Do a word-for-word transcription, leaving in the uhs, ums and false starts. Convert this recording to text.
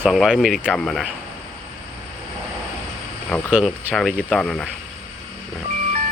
สองร้อย มิลลิกรัมอะนะ ของเครื่องชั่งดิจิตอลนะนะ นะครับ